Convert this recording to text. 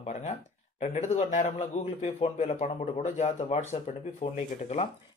பாருங்கள். ரெண்டு இடத்துக்கு ஒரு நேரம்லாம் கூகுள் பே, ஃபோன்பேல பணம் போட்டு கூட ஜாதகத்தை வாட்ஸ்அப் அனுப்பி ஃபோன்லேயே கேட்டுக்கலாம்.